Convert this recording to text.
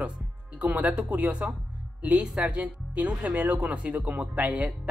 Y como dato curioso, Lee Sargent tiene un gemelo conocido como Tyler.